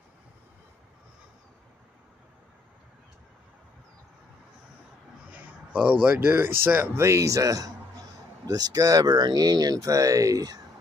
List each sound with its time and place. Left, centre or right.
5.3 s a sound: centre
6.0 s speech: right
7.0 s speech: right